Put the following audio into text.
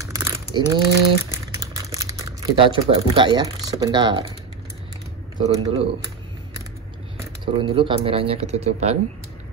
Ini kita coba buka ya sebentar. Turun dulu. Turun dulu, kameranya ketutupan.